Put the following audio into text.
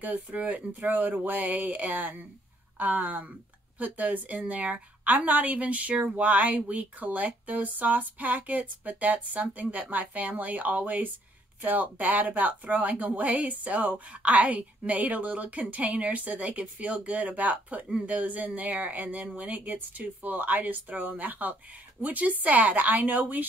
Go through it and throw it away and put those in there. I'm not even sure why we collect those sauce packets, but that's something that my family always felt bad about throwing away. So I made a little container so they could feel good about putting those in there. And then when it gets too full, I just throw them out, which is sad. I know we